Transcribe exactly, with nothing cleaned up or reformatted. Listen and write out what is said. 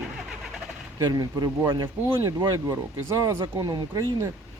Термін перебування в полоні два і два роки. За законом України.